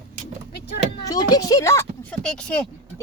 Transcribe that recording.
Picture natin. Sutik sila. Sutik si.